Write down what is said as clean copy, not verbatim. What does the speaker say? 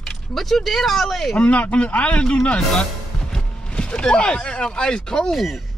But you did all that. I'm not going to. I didn't do nothing, son. What? I'm ice cold.